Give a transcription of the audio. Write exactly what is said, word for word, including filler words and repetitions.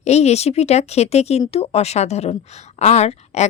এই রেসিপিটা খেতে কিন্তু অসাধারণ। আর এক।